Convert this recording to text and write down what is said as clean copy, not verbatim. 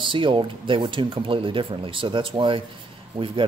Sealed, they would tune completely differently. So that's why we've got